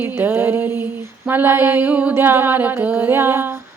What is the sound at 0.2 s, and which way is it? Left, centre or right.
Music, right.